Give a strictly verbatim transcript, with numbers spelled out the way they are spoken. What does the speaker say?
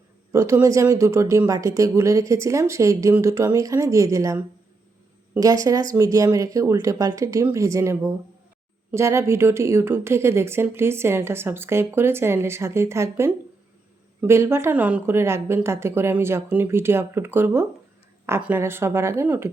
প্রথমে যে আমি দুটো ডিম বাটিতে গুলে রেখেছিলাম, সেই ডিম দুটো আমি এখানে দিয়ে দিলাম। গ্যাসের আঁচ মিডিয়ামে রেখে উল্টে পাল্টে ডিম ভেজে নেব। যারা ভিডিওটি ইউটিউব থেকে দেখছেন, প্লিজ চ্যানেলটা সাবস্ক্রাইব করে চ্যানেলের সাথেই থাকবেন। Bell button on করে রাখবেন, তাতে করে আমি যখনই ভিডিও আপলোড করব আপনারা সবার আগে নোটিফিকেশন।